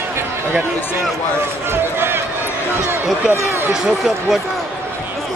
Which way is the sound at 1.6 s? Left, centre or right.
Right.